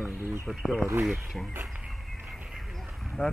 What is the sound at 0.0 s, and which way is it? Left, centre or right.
Speech, right.